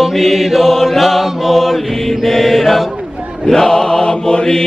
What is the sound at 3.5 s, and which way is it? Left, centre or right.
Chant, centre.